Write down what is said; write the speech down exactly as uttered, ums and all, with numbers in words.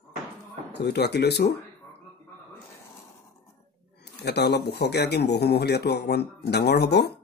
ছবিটো আঁকি লৈছোঁ। এটা অলপ ওখকৈ আঁকিম, বহুমহলীয়াটো অকণমান ডাঙৰ হ'ব।